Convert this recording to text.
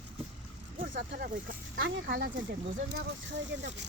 물 사타라고 땅에 갈라졌는데 무슨 약을 쳐야 된다고.